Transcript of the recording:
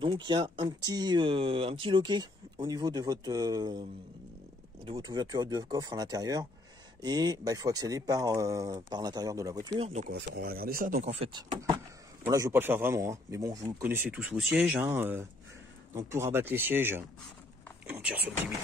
Donc il y a un petit loquet au niveau de votre ouverture de coffre à l'intérieur. Et bah, il faut accéder par l'intérieur de la voiture. Donc on va regarder ça. Donc en fait, bon là je vais pas le faire vraiment, hein, mais bon, vous connaissez tous vos sièges. Hein, donc pour abattre les sièges, on tire sur le petit.